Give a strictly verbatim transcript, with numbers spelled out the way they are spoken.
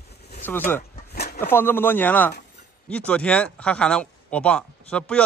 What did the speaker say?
是不是？这放这么多年了，你昨天还喊了我爸说不要。